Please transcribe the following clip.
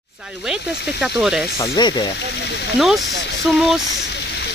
Salvete, spectatores. Salvete. Nos sumus.